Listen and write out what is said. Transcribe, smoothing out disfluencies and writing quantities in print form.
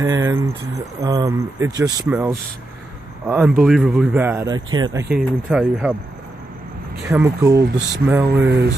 And it just smells unbelievably bad. I can't even tell you how chemical the smell is.